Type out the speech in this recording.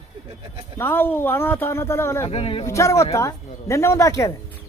ನಾವು ಅನಾಥ ಅನಾಥ ಅಲ್ಲ, ವಿಚಾರ ಗೊತ್ತಾ? ನಿನ್ನೆ ಒಂದು ಹಾಕ್ಯಾರೆ.